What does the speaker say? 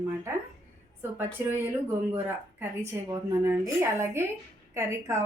అనమాట. సో పచ్చి రొయ్యలు గోంగూర కర్రీ చేయబోతున్నానండి. అలాగే కర్రీ.